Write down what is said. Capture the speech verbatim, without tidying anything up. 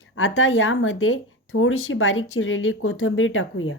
आता यामध्ये थोडीशी बारीक चिरलेली कोथिंबीर टाकूया.